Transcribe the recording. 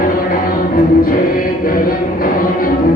Jai Telangana.